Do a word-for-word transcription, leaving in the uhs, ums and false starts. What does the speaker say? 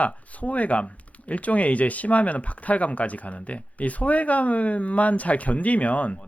소외감, 일종의 이제 심하면 박탈감까지 가는데, 이 소외감만 잘 견디면.